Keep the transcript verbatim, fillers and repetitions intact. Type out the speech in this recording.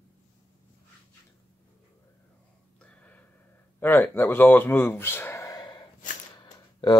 Alright, that was all his moves. Uh,